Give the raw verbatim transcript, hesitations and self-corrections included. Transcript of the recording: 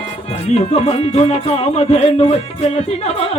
కలియుగమందున కామధేనువై వెలసిన.